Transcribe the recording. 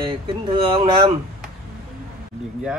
Kính thưa ông Năm. Điền giá.